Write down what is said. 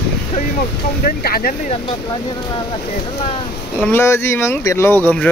Khi mà không đến cá nhân thì đánh vật là như là sẽ rất là làm lơ gì mà tiết lộ gầm.